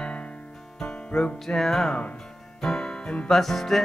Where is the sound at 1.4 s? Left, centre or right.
Centre; by 3.3 s left.